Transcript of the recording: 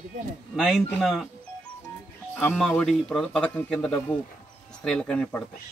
9th అమ్మ ఒడి పథకం కింద డబ్బు స్త్రీలకనే పడతాయి.